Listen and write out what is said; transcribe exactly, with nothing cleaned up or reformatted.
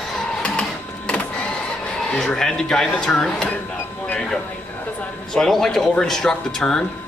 Use your head to guide the turn. There you go. So I don't like to over-instruct the turn.